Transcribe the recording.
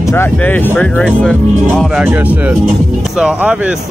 Track day, street racing, all that good shit. So obviously,